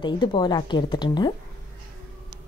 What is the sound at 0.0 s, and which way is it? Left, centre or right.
Speech, centre.